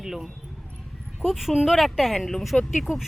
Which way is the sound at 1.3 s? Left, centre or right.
Centre.